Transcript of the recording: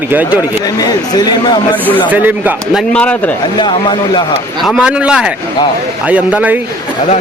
സലീം ക നെന്മാറ എത്ര? അല്ല, അമാനുല്ലാഹ. അമാനുള്ളാഹെ. അത് എന്താണ്?